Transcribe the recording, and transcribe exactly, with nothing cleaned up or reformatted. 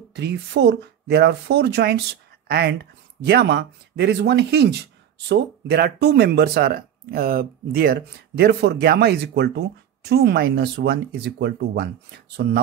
three, four. There are four joints, and gamma, there is one hinge. So there are two members are uh, there. Therefore gamma is equal to two minus one is equal to one. So now.